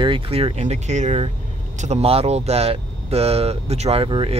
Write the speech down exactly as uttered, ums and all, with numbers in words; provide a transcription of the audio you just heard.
Very clear indicator to the model that the, the driver